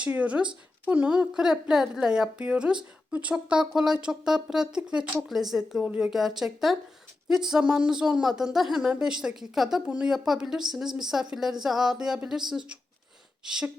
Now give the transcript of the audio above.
Bunu kreplerle yapıyoruz. Bu çok daha kolay, çok daha pratik ve çok lezzetli oluyor gerçekten. Hiç zamanınız olmadığında hemen 5 dakikada bunu yapabilirsiniz. Misafirlerinize ağırlayabilirsiniz. Çok şık.